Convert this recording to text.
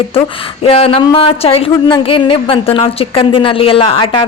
ಇತ್ತು. ನಮ್ಮ ಚೈಲ್ಡ್ಹುಡ್ ನನಗೆ ನೆನಪು ಬಂತು. ನಾವು ಚಿಕ್ಕಂದಿನಲ್ಲಿ ಎಲ್ಲ ಆಟ.